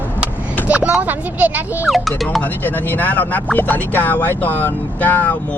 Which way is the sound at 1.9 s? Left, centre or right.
Centre.